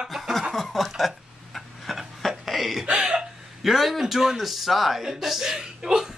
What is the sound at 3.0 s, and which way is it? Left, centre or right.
Speech, centre.